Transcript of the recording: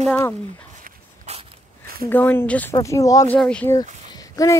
I'm going just for a few logs over here. Gonna